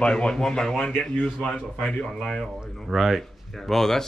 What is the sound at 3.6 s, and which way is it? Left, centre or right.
Speech, centre.